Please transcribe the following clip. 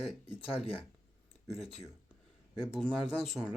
İtalya üretiyor. Ve bunlardan sonra.